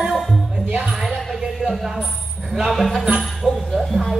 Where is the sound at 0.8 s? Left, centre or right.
Centre.